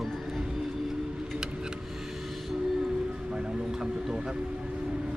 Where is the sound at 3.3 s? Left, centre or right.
Centre.